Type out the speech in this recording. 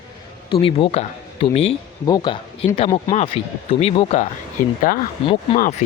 তুমি বোকা, তুমি বোকা। ইনতা মুখ মাফি, তুমি বোকা। ইনতা মুখ মাফি।